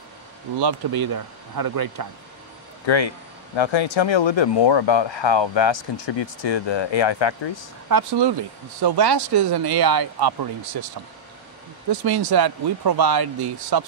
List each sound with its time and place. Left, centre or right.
0.6 s speech: right
3.5 s speech: left
7.9 s speech: right
11.9 s speech: right